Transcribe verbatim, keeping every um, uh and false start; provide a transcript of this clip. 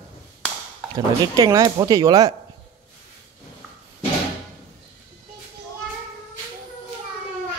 Cái này cái kênh này có thể vô lại.